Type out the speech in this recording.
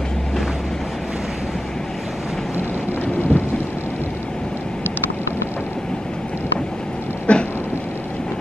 (no speech)